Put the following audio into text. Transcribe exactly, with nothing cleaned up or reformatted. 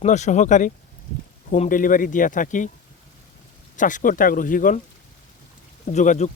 সহকারে home delivery দিয়া থাকি। চাষ করতে আগ্রহীগণ যোগাযোগ।